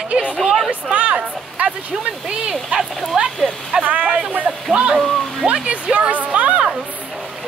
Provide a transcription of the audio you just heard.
Is your response as a human being, as a collective, as a person with a gun? What is your response?